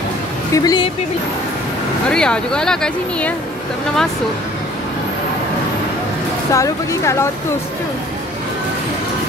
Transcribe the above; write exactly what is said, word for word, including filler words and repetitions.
Pergi beli, pergi beli. Meriah jugalah kat sini ya. Tak pernah masuk. Selalu pergi kat Lotus tu.